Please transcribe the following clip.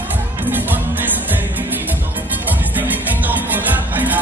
Con este grito podrás bailar.